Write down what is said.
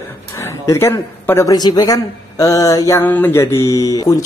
Jadi kan pada prinsipnya kan yang menjadi kunci.